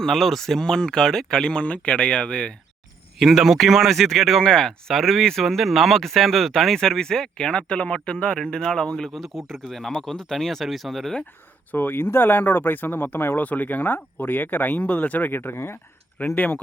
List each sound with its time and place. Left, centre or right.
0.0 s speech: centre; by 2.5 s left
3.2 s speech: centre
11.7 s speech: left
13.4 s speech: left
15.3 s speech: left
16.3 s speech: left